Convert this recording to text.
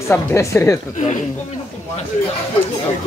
Sabde serius tu.